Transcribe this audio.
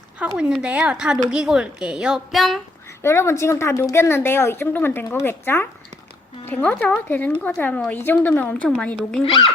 하고 있는데요. 다 녹이고 올게요. 뿅! 여러분, 지금 다 녹였는데요. 이 정도면 된 거겠죠? 된 거죠? 되는 거죠. 뭐 이 정도면 엄청 많이 녹인 거니까.